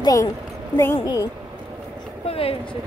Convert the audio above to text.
Ding. Dingy. Prøv.